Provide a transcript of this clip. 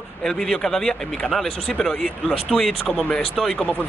El vídeo cada día en mi canal, eso sí, pero los tweets, cómo me estoy, cómo funciona.